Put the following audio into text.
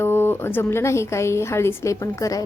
जमलं नाही काही हळदीचं लेपन करायला.